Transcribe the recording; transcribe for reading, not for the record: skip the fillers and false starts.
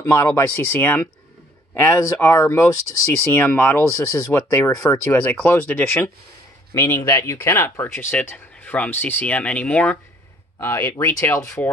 Model by CCM. As are most CCM models, this is what they refer to as a closed edition, meaning that you cannot purchase it from CCM anymore. It retailed for